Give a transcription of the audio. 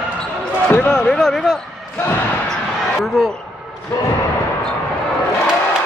别个，别个，别个。别个。